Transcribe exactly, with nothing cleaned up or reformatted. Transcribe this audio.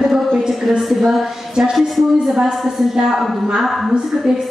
Педагог Петя Кръстева. Тя ще изпълни за вас песента "У дома", музика, текст.